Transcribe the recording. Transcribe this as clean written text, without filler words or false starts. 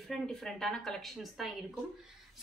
Different டிஃப்ரெண்ட்டான collections தான் இருக்கும்.